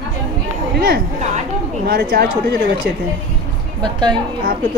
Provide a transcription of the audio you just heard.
ठीक है, हमारे चार छोटे छोटे बच्चे थे। बताइए। आपके तो।